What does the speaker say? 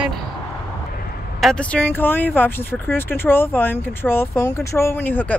At the steering column, you have options for cruise control, volume control, phone control when you hook up